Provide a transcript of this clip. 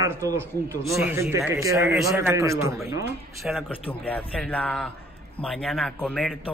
Todos juntos, ¿no? La gente que queda en el barrio, esa es la costumbre, ¿no? Esa es la costumbre, hacer la mañana comer.